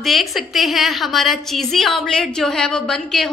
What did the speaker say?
देख सकते हैं हमारा चीज़ी ऑमलेट जो है वो बन के।